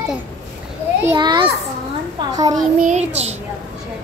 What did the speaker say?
प्याज, हरी मिर्च।